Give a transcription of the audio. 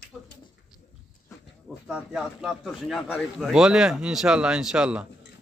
Ussat ýatlap dursun ýa garyplary. Bolýa inşallah inşallah.